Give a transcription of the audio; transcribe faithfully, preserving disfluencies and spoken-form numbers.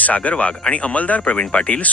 सागर वाघ आणि अंमलदार प्रवीण पाटील.